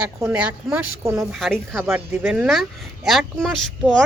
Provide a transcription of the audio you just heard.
এখন 1 মাস কোনো ভারী খাবার দিবেন না। 1 মাস পর।